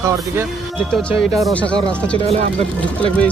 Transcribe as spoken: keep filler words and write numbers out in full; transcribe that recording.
খাওয়ার দিকে। দেখতে পাচ্ছ, এটা রসা খাওয়ার রাস্তা চলে গেলে আমাদের ঢুকতে লাগবে।